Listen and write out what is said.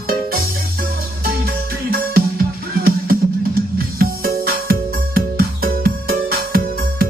(no speech)